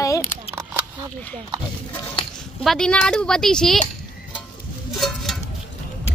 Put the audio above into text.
பார்த்தீங்கன்னா அடுப்பு பற்றிக்கிச்சு.